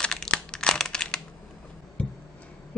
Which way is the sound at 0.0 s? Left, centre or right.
Centre.